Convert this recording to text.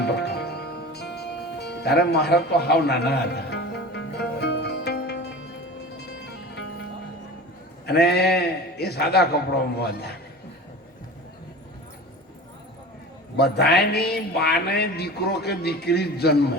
ત્યારે મહારાજ તો હાવ નાના હતા અને એ સાદા કપડામાં હતા. બધાની બાને દીકરો કે દીકરી જ જન્મે.